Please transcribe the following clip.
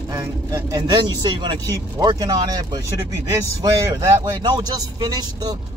And then you say you're going to keep working on it, but should it be this way or that way? No, just finish the